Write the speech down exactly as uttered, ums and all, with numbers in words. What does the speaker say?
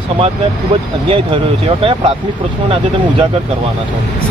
સમાજને ખૂબ જ અન્યાય થઈ રહ્યો છે, એવા કયા પ્રાથમિક પ્રશ્નોને આજે તમે ઉજાગર કરવાના છો?